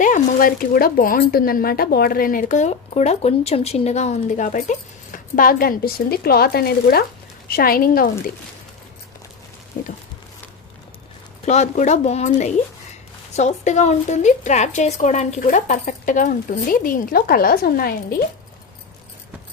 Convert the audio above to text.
అమ్మవారికి కూడా బాగుంటుంది అనమాట. బార్డర్ అనేది కూడా కొంచెం చిన్నగా ఉంది కాబట్టి బాగా కనిపిస్తుంది. క్లాత్ అనేది కూడా షైనింగ్గా ఉంది. ఇదో క్లాత్ కూడా బాగుంది, సాఫ్ట్గా ఉంటుంది. ట్రాప్ చేసుకోవడానికి కూడా పర్ఫెక్ట్గా ఉంటుంది. దీంట్లో కలర్స్ ఉన్నాయండి.